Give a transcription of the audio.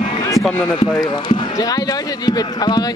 Es kommt noch nicht bei ihrer. Drei Leute, die mit Kamera.